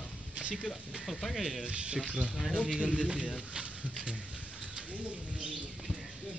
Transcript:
शिकरा होता क्या ये? शिकरा। अच्छा।